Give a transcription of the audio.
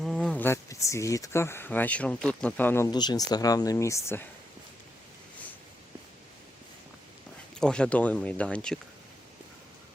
LED підсвітка. Вечором тут, напевно, дуже інстаграмне місце. Оглядовий майданчик.